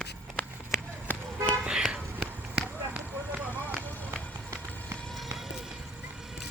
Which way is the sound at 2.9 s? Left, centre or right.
Right.